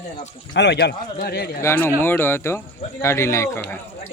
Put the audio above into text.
હાલો ચાલો. ગાનો મોડો હતો, કાઢી નાખ્યો હે.